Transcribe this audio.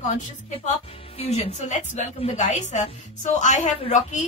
Conscious hip hop fusion. So let's welcome the guys. So I have Rocky.